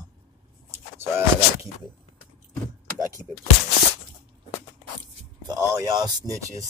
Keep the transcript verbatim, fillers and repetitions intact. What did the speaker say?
So I gotta keep it. Gotta keep it playing. To all y'all snitches.